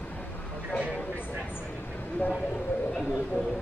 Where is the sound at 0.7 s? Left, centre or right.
Left.